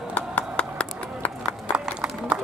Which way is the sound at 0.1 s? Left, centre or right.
Left.